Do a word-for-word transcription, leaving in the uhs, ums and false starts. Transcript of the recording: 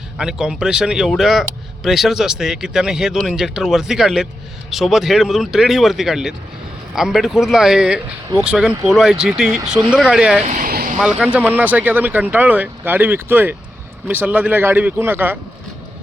आणि कॉम्प्रेशन एवढ्या प्रेशरचं असते की त्याने हे दोन इंजेक्टर वरती काढलेत, सोबत हेडमधून ट्रेडही वरती काढलेत. आंबेडखुर्दला आहे, Volkswagen polo आहे, जी टी, सुंदर गाडी आहे. मालकांचं म्हणणं असं आहे की आता मी कंटाळलो आहे, गाडी विकतोय. मी सल्ला दिला, गाडी विकू नका.